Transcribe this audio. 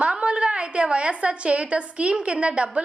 మామూలుగా అయితే వైఎస్ఆర్ చేయూత స్కీమ్ కింద డబ్బులు.